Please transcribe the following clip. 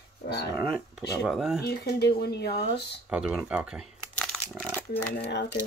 Right. All right, put that back there. You can do one of yours. I'll do one. Okay. Right. And then I'll do.